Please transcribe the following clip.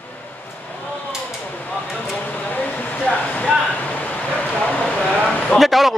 196。